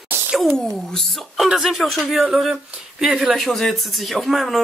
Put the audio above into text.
Jo, so, und da sind wir auch schon wieder, Leute. Wie ihr vielleicht schon seht, sitze ich auf meinem neuen